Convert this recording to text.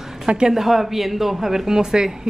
Aquí andaba viendo a ver cómo se